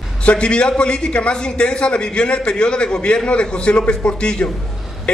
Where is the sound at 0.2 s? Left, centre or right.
Left.